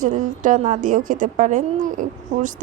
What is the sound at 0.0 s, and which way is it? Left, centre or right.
A woman's voice, right.